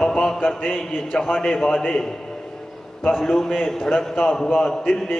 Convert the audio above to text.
बपा कर दें ये चाहने वाले, पहलू में धड़कता हुआ दिल ले।